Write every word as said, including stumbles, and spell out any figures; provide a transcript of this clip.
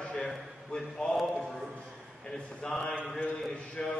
With all the groups, and it's designed really to show.